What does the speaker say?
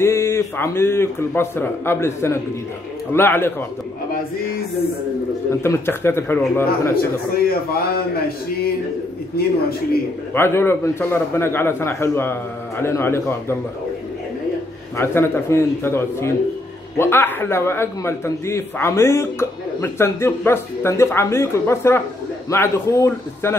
تنظيف عميق البصرة قبل السنة الجديدة. الله عليك يا عبد الله. أبو عزيز، انت من الشخصيات الحلوة والله، ربنا أحلى يسعدك. شخصية في عام 2022. وعايز أقول ان شاء الله ربنا يجعلها سنة حلوة علينا وعليك يا عبد الله مع سنة 2023، وأحلى وأجمل تنظيف عميق، مش تنظيف بس، تنظيف عميق البصرة مع دخول السنة.